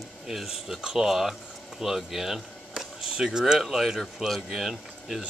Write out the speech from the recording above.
Is the clock plug-in. Cigarette lighter plug-in is